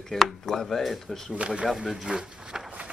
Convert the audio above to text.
Qu'elles doivent être sous le regard de Dieu.